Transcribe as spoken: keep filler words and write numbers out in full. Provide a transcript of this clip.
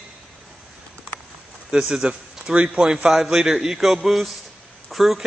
This is a three point five liter EcoBoost crew cab.